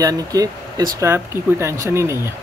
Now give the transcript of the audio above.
यानी कि इस ट्रैप की कोई टेंशन ही नहीं है।